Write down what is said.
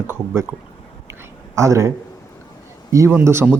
ಹೋಗಬೇಕು. ಆದರೆ ಈ ಒಂದು ಸಮುದ್ರ.